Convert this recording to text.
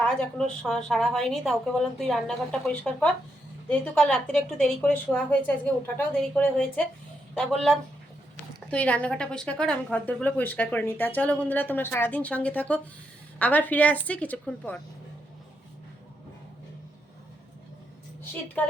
কাজ এখনো সারা হয়নি। তা ওকে বললাম তুই রান্নাঘরটা পরিষ্কার কর, যেহেতু কাল রাত্রিরে একটু দেরি করে শোয়া হয়েছে, আজকে ওঠাটাও দেরি করে হয়েছে, তা বললাম তুই রান্নাঘরটা পরিষ্কার কর, আমি ঘরদোরগুলো পরিষ্কার করে নিই। তা চলো বন্ধুরা, তোমরা সারাদিন সঙ্গে থাকো, আবার ফিরে আসছি কিছুক্ষণ পর। শীতকালে।